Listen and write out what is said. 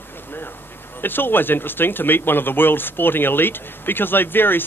It's always interesting to meet one of the world's sporting elite because they vary.